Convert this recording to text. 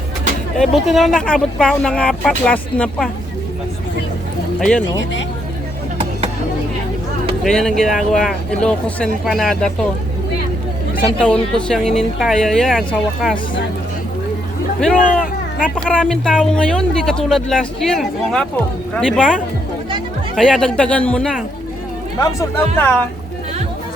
Eh, buti na lang nakabot pa ako ng apat, last na pa. Ayan, oh. Ganyan ang ginagawa. Ilocos Empanada to. Isang taon ko siyang inintay. Ayan, sa wakas. Pero napakaraming tao ngayon, di katulad last year. Oo nga po. Di ba? Kaya dagdagan mo na. Ma'am, sold out na.